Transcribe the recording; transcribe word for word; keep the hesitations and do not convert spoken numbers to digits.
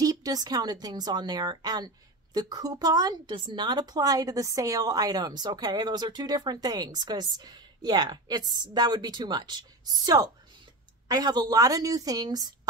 Deep discounted things on there, and the coupon does not apply to the sale items, okay? Those are two different things because, yeah, it's that would be too much. So I have a lot of new things.